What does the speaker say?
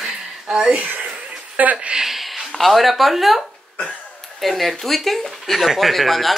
Ay. Ahora ponlo en el Twitter y lo pone cuando haga.